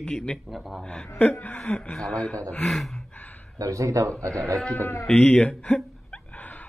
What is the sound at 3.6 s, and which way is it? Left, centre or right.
Speech, right.